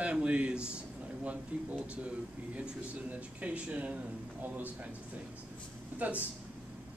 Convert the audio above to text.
Families, and I want people to be interested in education and all those kinds of things. But that's